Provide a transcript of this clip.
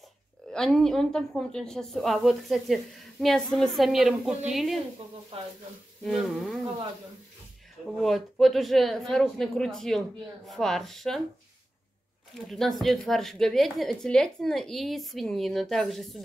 Он там в комнате, он сейчас... А, вот, кстати, мясо мы с Амиром купили. Вот уже Фарух накрутил фарша. Тут у нас идет фарш говядина, телятина и свинина. Также сюда.